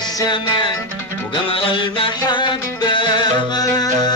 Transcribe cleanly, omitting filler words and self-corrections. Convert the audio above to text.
الزمان وقمر المحبة.